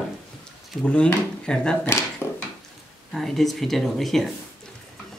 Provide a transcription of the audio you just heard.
Gluing at the back. It is fitted over here.